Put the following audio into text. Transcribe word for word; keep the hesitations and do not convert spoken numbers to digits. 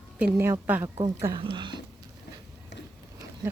เป็นแนวป่าโกงกาง